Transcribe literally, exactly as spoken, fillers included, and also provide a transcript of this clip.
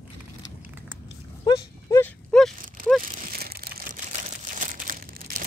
Push, push, push, push.